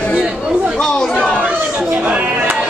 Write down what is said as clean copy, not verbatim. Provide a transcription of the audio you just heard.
Oh, nice!